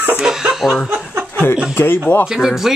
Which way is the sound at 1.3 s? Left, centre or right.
Left.